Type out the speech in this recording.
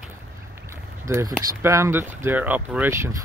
They've expanded their operation.